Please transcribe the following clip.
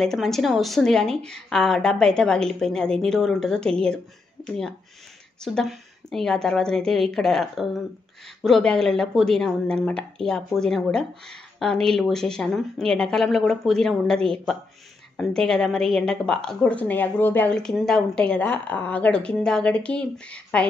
అయితే మంచిగా వస్తుంది కానీ ఆ డబ్బా అయితే పగిలిపోయింది. అది ఎన్ని రోజులు ఉంటుందో తెలియదు. ఇక చూద్దాం. ఇక ఆ తర్వాతనైతే ఇక్కడ గ్రో బ్యాగులలో పుదీనా ఉందన్నమాట. ఇక ఆ పుదీనా కూడా నీళ్ళు పోసేసాను. ఎండాకాలంలో కూడా పుదీనా ఉండదు ఎక్కువ, అంతే కదా మరి. ఎండకు బాగా కొడుతున్నాయి. ఆ గ్రో బ్యాగులు కింద ఉంటాయి కదా, ఆ ఆగడు కింద ఆగడికి పైన.